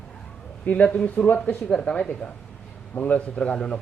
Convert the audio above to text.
तिला तुम्ही सुरुवात कशी करता माहिती आहे का? मंगळसूत्र घालू नको.